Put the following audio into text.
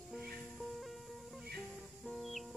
(no speech)